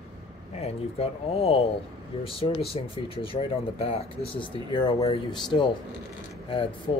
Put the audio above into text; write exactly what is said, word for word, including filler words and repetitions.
And you've got all your servicing features right on the back. This is the era where you still had full